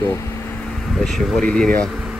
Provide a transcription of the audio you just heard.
Esce fuori linea.